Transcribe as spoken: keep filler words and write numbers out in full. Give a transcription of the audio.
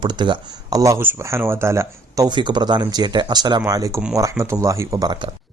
പ്പെടുത്തുക. അള്ളാഹു സുബ്ഹാനഹു വതആല തൗഫീഖ് പ്രദാനം ചെയ്യട്ടെ. അസ്സലാമു അലൈക്കും വറഹ്മത്തുള്ളാഹി വബറകാതുഹു.